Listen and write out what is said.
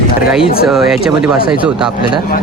तर गाईज, याच्यामध्ये बसायचं होतं आपल्याला.